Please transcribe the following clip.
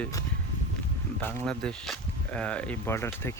বাংলাদেশ এই বর্ডার থেকে।